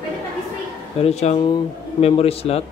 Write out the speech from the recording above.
Meron siyang memory slot.